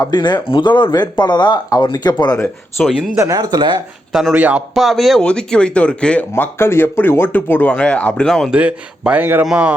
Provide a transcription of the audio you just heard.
அப்படின்னு முதல்வர் வேட்பாளராக அவர் நிற்க போகிறாரு. ஸோ இந்த நேரத்தில் தன்னுடைய அப்பாவையே ஒதுக்கி வைத்தவருக்கு மக்கள் எப்படி ஓட்டு போடுவாங்க அப்படின்னா வந்து பயங்கரமாக.